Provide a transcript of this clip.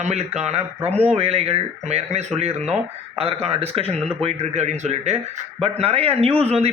தமிழுக்கான promo வேலைகள் நம்ம ஏற்கனவே சொல்லியிருந்தோம். அதற்கான டிஸ்கஷன் வந்து போயிட்டுருக்கு அப்படின்னு சொல்லிட்டு. பட் நிறைய நியூஸ் வந்து.